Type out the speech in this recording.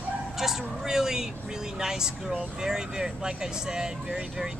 Just a really, really nice girl. Very, very, like I said, very, very